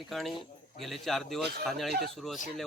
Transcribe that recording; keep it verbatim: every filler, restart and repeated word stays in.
ठिकाणी गेले चार दिवस खानाळी इथे सुरू असलेल्या.